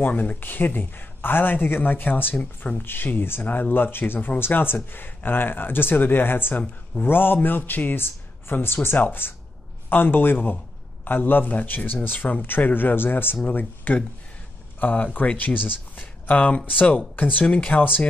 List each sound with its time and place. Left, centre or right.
0.1 s speech: left
0.4 s speech: left
13.5 s speech: left